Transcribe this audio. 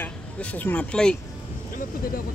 This is my plate. I'm gonna put it over.